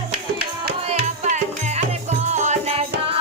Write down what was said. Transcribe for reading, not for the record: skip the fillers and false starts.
अपन अरे कौन।